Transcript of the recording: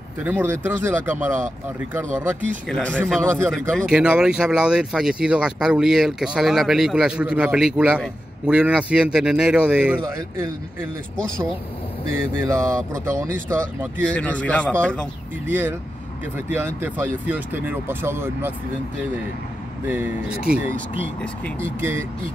Tenemos detrás de la cámara a Ricardo Arrakis. Muchísimas gracias, Ricardo. Que no habréis hablado del fallecido Gaspard Ulliel, que sale en la película, es su última película. Murió en un accidente en enero de... Es verdad, el esposo de la protagonista, Mathieu, es Gaspard Ulliel, que efectivamente falleció este enero pasado en un accidente de esquí. Y que